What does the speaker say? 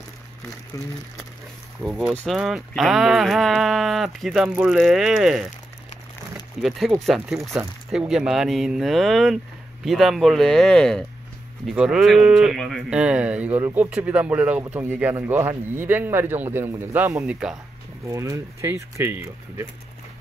그것은 비단벌레. 아하, 비단벌레. 이거 태국산, 태국에 많이 있는 비단벌레. 이거를 엄청 많은. 예, 이거를 꼽추 비단벌레라고 보통 얘기하는 거 한 200마리 정도 되는군요. 그 다음 뭡니까? 이거는 케이스케이 같은데요.